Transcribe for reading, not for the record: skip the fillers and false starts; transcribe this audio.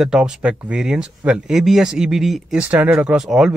The top spec variants. Well, ABS EBD is standard across all